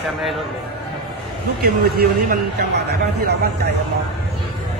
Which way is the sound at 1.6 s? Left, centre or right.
Right.